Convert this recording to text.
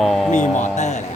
มีมอเตอร์แล้ว